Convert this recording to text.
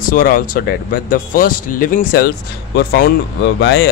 Were also dead, but the first living cells were found by